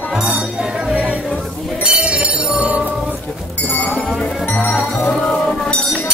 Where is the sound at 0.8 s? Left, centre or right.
Right.